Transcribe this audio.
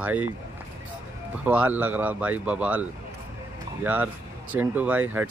भाई बवाल लग रहा भाई, बवाल यार। चिंटू भाई हेड।